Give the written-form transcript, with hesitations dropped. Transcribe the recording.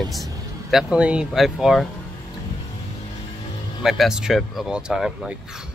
Definitely by far my best trip of all time. Like,